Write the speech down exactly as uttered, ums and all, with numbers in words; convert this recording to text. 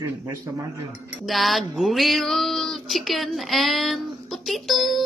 Where's the margarine? The grilled chicken and potato.